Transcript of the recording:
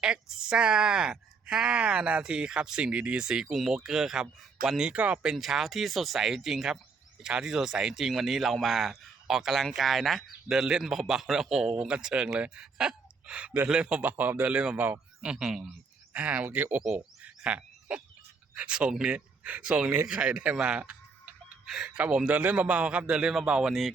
เอ็กซ่า5 นาทีครับสิ่งดีๆศรีกรุงโบรกเกอร์ครับ วันนี้ก็เป็นเช้าที่สดใสจริงครับ เช้าที่สดใสจริงวันนี้เรามาออกกำลังกายนะ เดินเล่นเบาๆนะโอ้โหผมก็เชิงเลย เดินเล่นเบาๆครับเดินเล่นเบาๆอื้อหือโอเคโอ้โหฮะ ทรงนี้ใครได้มา ครับผมเดินเล่นเบาๆครับเดินเล่นเบาๆวันนี้